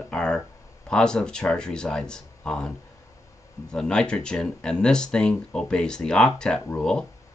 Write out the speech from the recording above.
Our positive charge resides on the nitrogen, and this thing obeys the octet rule.